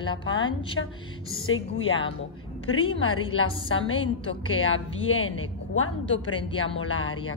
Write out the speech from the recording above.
Pancia, seguiamo prima rilassamento che avviene quando prendiamo l'aria.